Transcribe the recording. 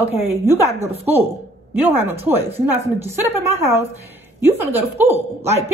Okay, you got to go to school. You don't have no choice. You're not gonna just sit up at my house. You finna go to school. Like,